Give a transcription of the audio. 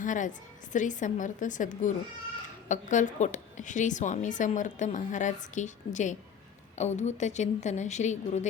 महाराज श्री समर्थ सद्गुरू अक्कलकोट श्री स्वामी समर्थ महाराज की जय. अवधूत चिंतन श्री गुरुदेव.